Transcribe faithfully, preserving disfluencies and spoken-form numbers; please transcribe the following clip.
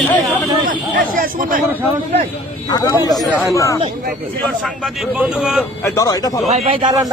প্রিয় সাংবাদিক বন্ধুগণ, ভাই ভাই দাঁড়ান।